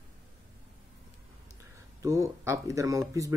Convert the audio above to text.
तो आप इधर माउथपीस भी।